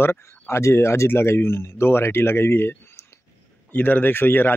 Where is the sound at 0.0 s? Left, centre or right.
Left.